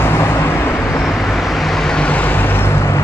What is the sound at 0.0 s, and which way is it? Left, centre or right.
Vehicle, left.